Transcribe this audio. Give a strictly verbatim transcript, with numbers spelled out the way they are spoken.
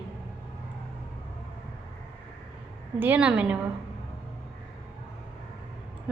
দিয়ে নামিয়ে নেব।